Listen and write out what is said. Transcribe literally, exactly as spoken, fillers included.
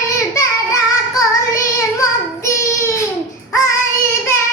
বেড়া কলিমুদ্দিন, ওই।